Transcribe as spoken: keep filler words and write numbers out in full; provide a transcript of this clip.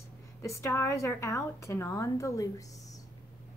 The stars are out and on the loose.